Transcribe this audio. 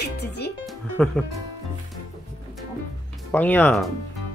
뜨지? 빵이야.